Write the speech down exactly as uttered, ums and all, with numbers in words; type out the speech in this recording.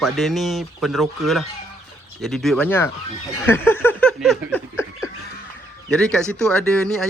Pak Din ni peneroka lah. Jadi duit banyak. Jadi kat situ ada ni.